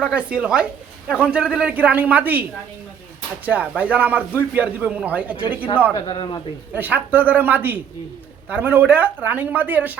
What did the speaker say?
টাকায় সেল হয়। এখন যেটা দিলে কি রানিং মাদি? আচ্ছা ভাইজান, আমার দুই পেয়ার দিবে মনে হয়। আচ্ছা, এটা কি নর? এটা 7 হাজারের মাদি। তার মানে ওটা রানিং মাদি, এটা।